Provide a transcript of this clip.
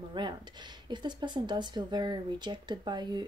Around. If this person does feel very rejected by you,